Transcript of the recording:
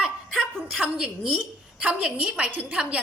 ถ้าคุณทำอย่างนี้ทำอย่างนี้หมายถึงทำอย่าง